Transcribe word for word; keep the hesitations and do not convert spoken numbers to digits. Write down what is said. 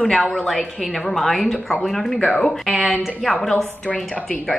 So now we're like, hey, never mind, probably not gonna go. And yeah, what else do I need to update you guys?